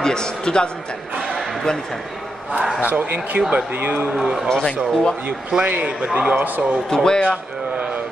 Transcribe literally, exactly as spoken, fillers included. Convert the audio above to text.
Yes, twenty ten. twenty ten. So in Cuba, do you also Cuba? You play, but do you also coach, Tú juegas? uh,